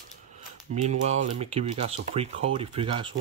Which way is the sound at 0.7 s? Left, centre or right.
Right.